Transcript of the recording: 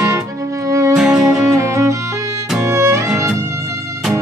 (no speech)